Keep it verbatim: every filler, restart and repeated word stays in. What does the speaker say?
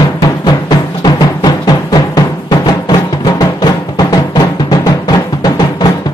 (no speech)